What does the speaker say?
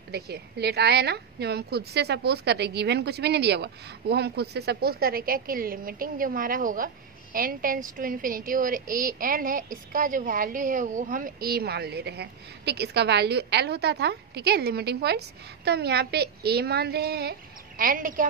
देखिए लेट आया ना, जब हम खुद से सपोज कर रहे हैं, गिवन कुछ भी नहीं दिया हुआ, वो हम खुद से सपोज कर रहे हैं क्या कि लिमिटिंग जो हमारा होगा N tends to infinity और ए एन है, इसका जो वैल्यू है वो हम ए मान ले रहे हैं, ठीक। इसका वैल्यू एल होता था, ठीक है, लिमिटिंग पॉइंट्स, तो हम यहाँ पे ए मान रहे हैं। एंड क्या।